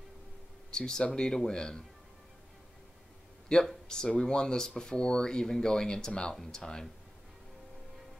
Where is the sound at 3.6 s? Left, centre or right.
Centre.